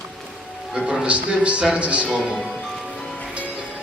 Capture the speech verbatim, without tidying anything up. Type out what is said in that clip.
Ви пронесли в серці своєму.